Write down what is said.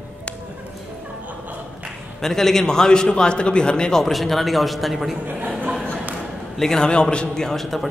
मैंने कहा लेकिन महाविष्णु को आज तक कभी हर्निया का ऑपरेशन कराने की आवश्यकता नहीं पड़ी, लेकिन हमें ऑपरेशन की आवश्यकता पड़ी।